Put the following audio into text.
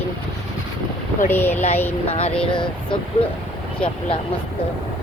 खडे लाईन नारळ सगळं चपला मस्त.